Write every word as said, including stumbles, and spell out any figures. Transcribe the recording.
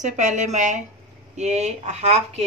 सबसे पहले मैं ये हाफ के।